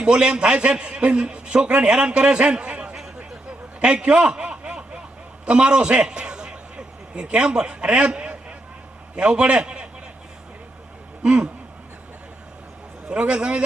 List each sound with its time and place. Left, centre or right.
0.0 s a man's voice: right
3.8 s a sound: right
9.1 s a man's voice: right
11.2 s a man's voice: right
13.1 s a man's voice: right